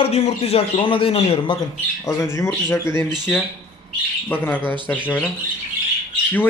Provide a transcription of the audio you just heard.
Da yumurtlayacaktır. Ona da inanıyorum. Bakın az önce yumurtlayacak dediğim dişiye. Bakın arkadaşlar şöyle. Yuva.